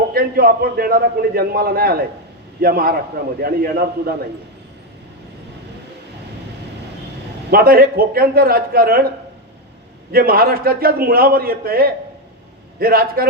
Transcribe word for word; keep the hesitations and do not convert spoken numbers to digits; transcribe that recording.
खोक्यांची offer देणारा कोणी जन्माला नाही आलाय या महाराष्ट्रामध्ये आणि येणार सुद्धा नाही. मग आता हे खोक्यांचं राजकारण जे महाराष्ट्राच्याच मुळावर येत आहे, हे राजकारण.